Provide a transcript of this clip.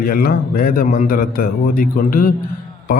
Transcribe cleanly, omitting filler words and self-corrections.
எல்லாம் வேத மந்திரத்தை ஓதிக்கொண்டு.